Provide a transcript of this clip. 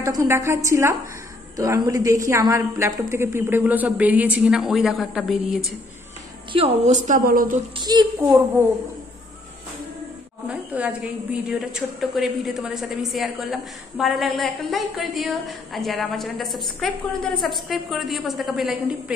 তখন দেখাচ্ছিলাম, তো আমি বলি দেখি আমার ল্যাপটপ থেকে পিঁপড়েগুলো সব বেরিয়েছে কিনা। ওই দেখো একটা বেরিয়েছে। কি অবস্থা বলো তো, কি করব নয়। তো আজকে এই ভিডিওটা ছোট্ট করে ভিডিও তোমাদের সাথে আমি শেয়ার করলাম। ভালো লাগলো একটা লাইক করে দিও, আর যারা আমার চ্যানেলটা সাবস্ক্রাইব করে তারা সাবস্ক্রাইব করে দিও, পাশে থাকা বেল আইকনটি।